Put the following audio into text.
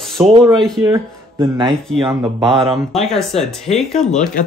Sole right here, the Nike on the bottom. Like I said, take a look at